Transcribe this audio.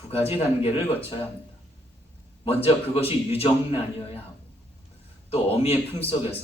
두 가지 단계를 거쳐야 합니다. 먼저 그것이 유정란이어야 하고 또 어미의 품속에서.